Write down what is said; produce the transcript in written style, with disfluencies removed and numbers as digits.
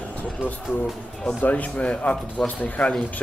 Po prostu oddaliśmy atut własnej hali.